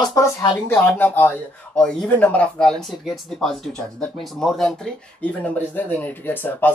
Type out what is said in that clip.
Phosphorus having the odd number, even number of valence, it gets the positive charge. That means more than 3, even number is there, then it gets a positive.